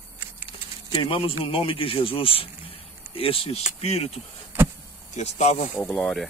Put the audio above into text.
Queimamos no nome de Jesus esse espírito que estava Oh, glória.